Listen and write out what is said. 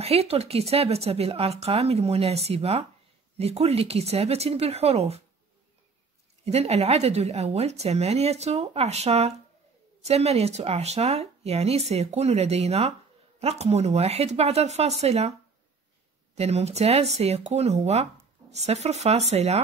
أحيط الكتابة بالأرقام المناسبة لكل كتابة بالحروف. إذن العدد الأول 8 أعشار، 8 أعشار يعني سيكون لدينا رقم واحد بعد الفاصلة. إذن ممتاز، سيكون هو 0.